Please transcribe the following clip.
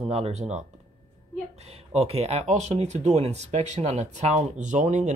And up. Yep. Okay, I also need to do an inspection on the town zoning and